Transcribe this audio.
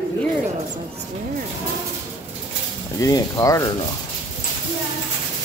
Weirdos, I swear. Are you getting a card or no? Yeah.